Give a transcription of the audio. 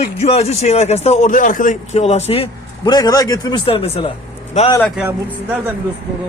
Güvercin şeyin arkasında orada arkadaki olan şeyi buraya kadar getirmişler mesela. Ne alaka ya, bunu siz nereden biliyorsunuz orada?